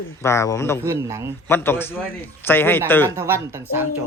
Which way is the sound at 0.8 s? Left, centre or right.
Centre.